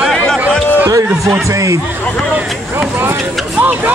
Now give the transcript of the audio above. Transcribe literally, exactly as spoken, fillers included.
thirty to fourteen.